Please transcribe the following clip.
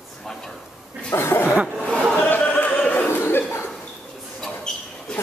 It's my part. Just sucks.